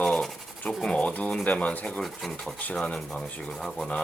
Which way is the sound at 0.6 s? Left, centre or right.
Left.